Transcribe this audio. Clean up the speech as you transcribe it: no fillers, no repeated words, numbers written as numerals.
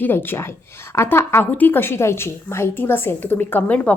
द्यायची आहे. आता आहुती कशी द्यायची माहिती नसेल तर तुम्ही कमेंट बॉक्स.